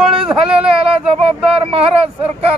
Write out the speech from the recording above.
झालेल्या याला जबाबदार महाराष्ट्र सरकार.